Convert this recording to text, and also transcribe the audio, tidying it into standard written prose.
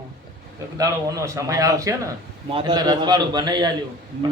એક દાડો ઓનો સમય આવશે ને એટલે રજવાડું બનાવી આલ્યું.